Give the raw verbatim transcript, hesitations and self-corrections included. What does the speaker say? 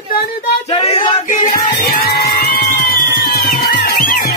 चढ़ी।